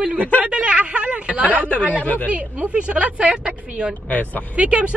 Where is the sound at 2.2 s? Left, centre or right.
Right.